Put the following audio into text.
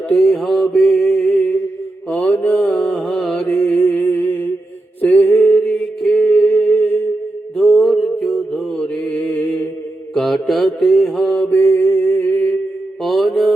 হবে অনাহারে, সেহরি খেয়ে ধৈর্য ধরে কাটাতে হবে।